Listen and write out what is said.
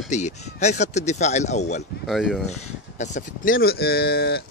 هاي خط الدفاع الأول. أيوه. هسه في اثنين.